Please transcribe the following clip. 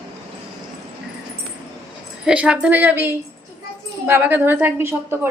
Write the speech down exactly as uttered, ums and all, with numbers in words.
সাবধানে যাবি, বাবাকে ধরে থাকবি শক্ত করে।